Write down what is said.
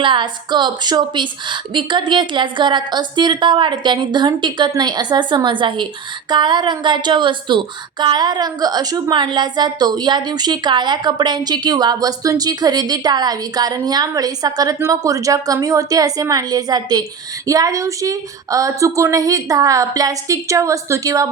Glass, cup, showpiece विकत घेतल्यास घरात अस्थिरता वाढते आणि धन टिकत नाही असा समज आहे. काळा रंगाच्या वस्तू. काळा रंग अशुभ मानला जातो. या दिवशी काळ्या कपड्यांची किंवा वस्तूंची खरेदी टाळावी, कारण यामुळे सकारात्मक ऊर्जा कमी होते असे मानले जाते. या दिवशी चुकूनही प्लॅस्टिकच्या वस्तू किंवा.